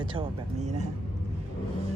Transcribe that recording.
ชอบแบบนี้นะคะ